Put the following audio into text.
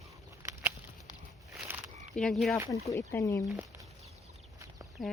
Pinaghirapan ko itanim. Kaya